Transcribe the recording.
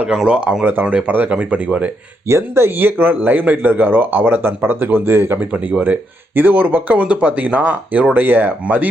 இருக்காங்களோ அவங்கள தன்னுடைய படத்தை கமிட் பண்ணிக்குவார். எந்த இயக்குனர் லைம் லைட்டில் இருக்காரோ அவரை தன் படத்துக்கு வந்து கமிட் பண்ணிக்குவார். இது ஒரு பக்கம் வந்து பார்த்தீங்கன்னா இவருடைய.